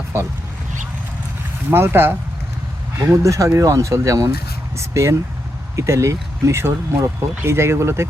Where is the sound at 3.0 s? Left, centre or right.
Right.